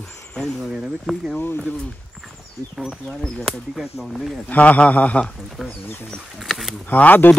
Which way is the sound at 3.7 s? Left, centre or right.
Centre.